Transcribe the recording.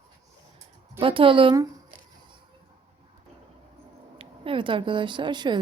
Batalım. Evet arkadaşlar, şöyle.